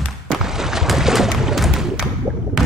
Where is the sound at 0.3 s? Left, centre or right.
Centre.